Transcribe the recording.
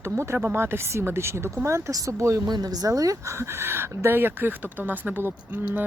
Тому треба мати всі медичні документи з собою. Ми не взяли деяких, тобто у нас не було.